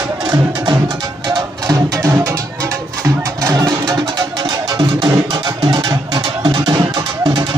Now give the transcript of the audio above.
(no speech)